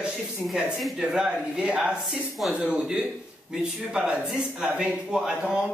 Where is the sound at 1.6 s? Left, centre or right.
Centre.